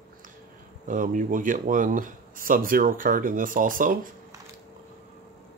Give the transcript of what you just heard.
You will get one Sub-Zero card in this also.